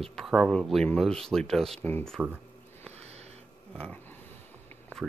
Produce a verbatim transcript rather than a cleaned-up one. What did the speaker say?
Probably mostly destined for uh, for.